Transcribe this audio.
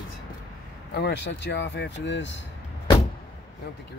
I'm gonna shut you off after this. I don't think you